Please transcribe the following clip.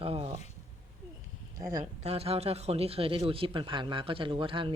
ก็ ถ้าคนที่เคยได้ดูคลิปผ่านๆมาก็จะรู้ว่าท่าน